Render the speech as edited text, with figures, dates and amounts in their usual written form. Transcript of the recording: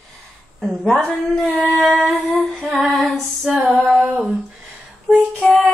And ravenous, so we can.